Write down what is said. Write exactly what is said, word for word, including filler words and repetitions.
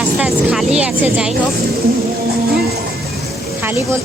রাস্তা খালি আছে, যাই হোক, খালি বলতে।